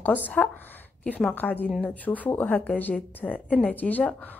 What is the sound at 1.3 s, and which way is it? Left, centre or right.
A woman's voice, left.